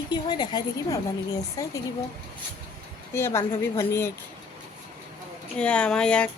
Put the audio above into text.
কি হয় দেখাই থাকিম, আপোনালোকে চাই থাকিব। এয়া বান্ধৱী ভনীয়েক, এয়া আমাৰ ইয়াক।